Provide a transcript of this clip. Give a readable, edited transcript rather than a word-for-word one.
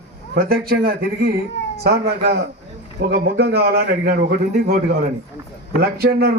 ప్రత్యక్షంగా తిరిగి సార్ నాకు ఒక మొగ్గం కావాలని అడిగినాడు. ఒకటి ఉంది, ఇంకోటి కావాలని. 1.5 లక్ష.